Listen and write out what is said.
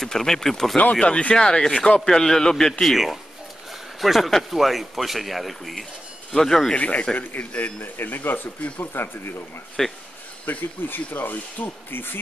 Per me è più importante. Non ti avvicinare che scoppia l'obiettivo. Sì. Questo che tu hai, puoi segnare qui. L'ho già visto. Ecco, è il negozio più importante di Roma. Sì. Perché qui ci trovi tutti i film.